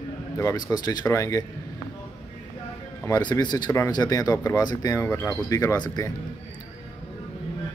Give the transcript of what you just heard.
जब आप इसको स्टिच करवाएंगे। हमारे से भी स्टिच करवाना चाहते हैं तो आप करवा सकते हैं, वरना खुद भी करवा सकते हैं।